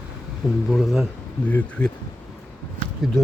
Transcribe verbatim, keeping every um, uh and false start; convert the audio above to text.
Burada büyük bir, bir